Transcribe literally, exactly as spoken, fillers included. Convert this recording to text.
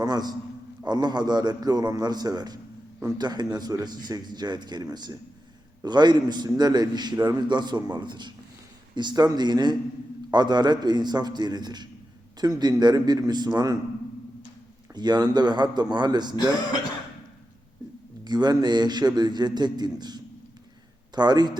Sağlamaz. Allah adaletli olanları sever. Mümtehine suresi sekizinci ayet kerimesi. Gayrimüslimlerle ilişkilerimiz nasıl olmalıdır? İslam dini adalet ve insaf dinidir. Tüm dinlerin bir Müslümanın yanında ve hatta mahallesinde güvenle yaşayabileceği tek dindir. Tarih.